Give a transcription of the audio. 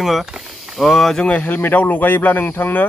जोङो हेलमेटआव लगायोब्ला नोंथांनो।